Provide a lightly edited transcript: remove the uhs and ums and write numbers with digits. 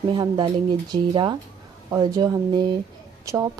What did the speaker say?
में हम डालेंगे जीरा और जो हमने चॉप।